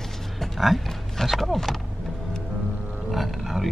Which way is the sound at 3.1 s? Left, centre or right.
Centre.